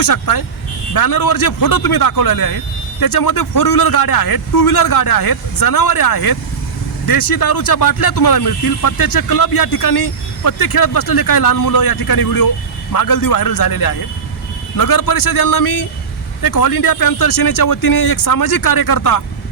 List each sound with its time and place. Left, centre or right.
0.0 s speech: left